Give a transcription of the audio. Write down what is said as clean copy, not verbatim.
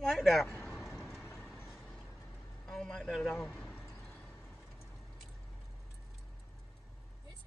Like that. I don't like that at all.